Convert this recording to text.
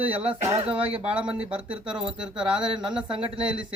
ಎಲ್ಲ ಸಹಜವಾಗಿ ಭಾಳ ಮಂದಿ ಬರ್ತಿರ್ತಾರೆ, ಹೋಗ್ತಿರ್ತಾರೆ. ಆದರೆ ನನ್ನ ಸಂಘಟನೆಯಲ್ಲಿ.